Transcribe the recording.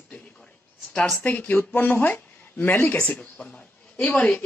তৈরি করে। স্টার্চ থেকে কি উৎপন্ন হয়? ম্যালিক অ্যাসিড উৎপন্ন হয়। এবারে।